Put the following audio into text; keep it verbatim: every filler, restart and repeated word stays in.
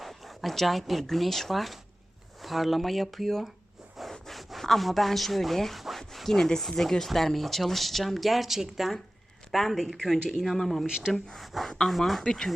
Acayip bir güneş var. Parlama yapıyor. Ama ben şöyle yine de size göstermeye çalışacağım. Gerçekten ben de ilk önce inanamamıştım. Ama bütün